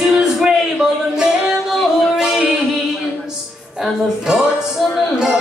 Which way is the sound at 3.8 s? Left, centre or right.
Centre.